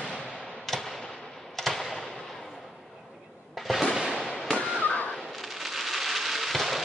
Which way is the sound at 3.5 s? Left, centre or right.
Centre.